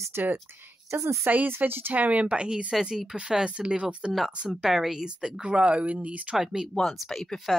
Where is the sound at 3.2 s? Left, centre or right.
Centre.